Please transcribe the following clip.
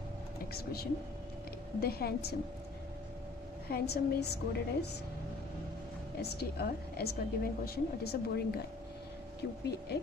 Next question, the handsome. Handsome is coded as STR as per given question. It is a boring guy. QPX.